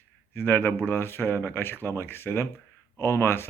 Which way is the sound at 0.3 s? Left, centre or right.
Left.